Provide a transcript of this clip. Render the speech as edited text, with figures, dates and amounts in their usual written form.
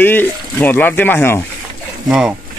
E, pronto, lá não tem mais não. Não.